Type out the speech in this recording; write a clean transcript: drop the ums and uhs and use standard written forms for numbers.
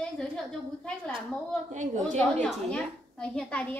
Giới thiệu cho quý khách là mẫu ô Anh gửi cho em địa gió nhỏ nhé. Hiện tại thì.